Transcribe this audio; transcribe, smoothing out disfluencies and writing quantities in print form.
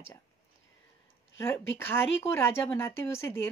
भिखारी को राजा बनाते हुए उसे देर।